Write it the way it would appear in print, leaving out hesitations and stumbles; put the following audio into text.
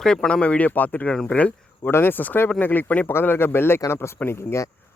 Subscribe பண்ணாமல் video பார்த்துட்டு இருக்கிற நண்பர்கள் உடனே சப்ஸ்கிரைப் பட்டனை கிளிக் பண்ணி பக்கத்தில் இருக்க பெல் ஐக்கானை ப்ரெஸ் பண்ணிக்கோங்க.